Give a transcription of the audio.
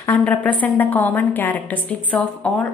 And represent the common characteristics of all.